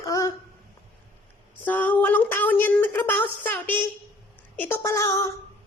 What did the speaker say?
Oh. So, 8 taon yan nagtrabaho sa Saudi. Ito pala, oh.